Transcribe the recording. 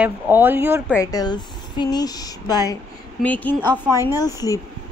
Have all your petals, finish by making a final slip.